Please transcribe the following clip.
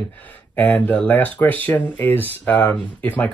And the last question is if my